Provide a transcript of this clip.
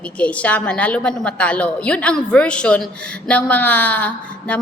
Bigay siya, manalo man o matalo. Yun ang version ng mga